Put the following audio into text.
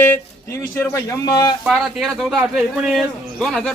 2300 रुपये एम 12, 13, 14, 18, 19, 2000.